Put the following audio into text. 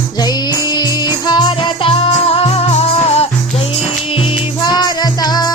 Jai Bharat, Jai Bharat.